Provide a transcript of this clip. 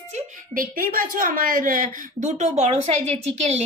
দেখতেই পাচ্ছ আমার দুটো বড় সাইজের চিকেন।